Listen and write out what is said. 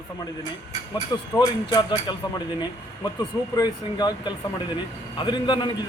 ಕೆಲಸ ಮಾಡಿದ್ದೀನಿ ಮತ್ತು ಸ್ಟೋರ್ ಇನ್ಚಾರ್ಜಾಗಿ ಕೆಲಸ ಮಾಡಿದ್ದೀನಿ ಮತ್ತು ಸೂಪರ್ವೈಸಿಂಗ್ ಆಗಿ ಕೆಲಸ ಮಾಡಿದ್ದೀನಿ. ಅದರಿಂದ ನನಗೆ.